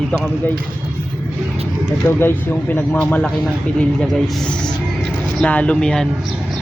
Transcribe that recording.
Dito kami guys. Ito guys yung pinagmamalaki ng Pililla guys. Na lumihan.